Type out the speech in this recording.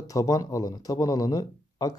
Taban alanı. Taban alanı.